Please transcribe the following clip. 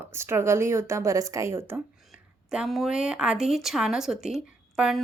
स्ट्रगलही होता, बरंच काही होतं. त्यामुळे आधीही छानच होती, पण.